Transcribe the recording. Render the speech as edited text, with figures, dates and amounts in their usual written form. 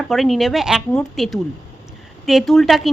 তারপরে নিয়ে নেবে এক মুঠ তেঁতুল। তেঁতুলটা।